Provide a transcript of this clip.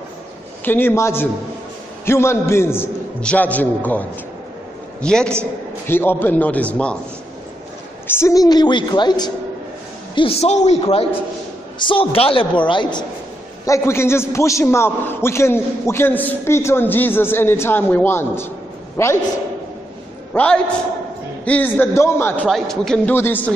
Can you imagine? Human beings judging God. Yet, he opened not his mouth. Seemingly weak, right? He's so weak, right? So gullible, right? Like we can just push him up. We can spit on Jesus anytime we want. Right? Right? He is the doormat, right? We can do this to